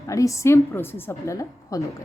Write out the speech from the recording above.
आणि same process आपल्याला follow करायची.